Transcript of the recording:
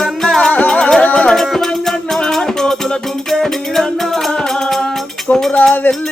కోతుల గుంపే నీరన్నా. కొమురవెల్లి.